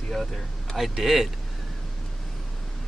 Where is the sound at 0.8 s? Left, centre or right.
Centre.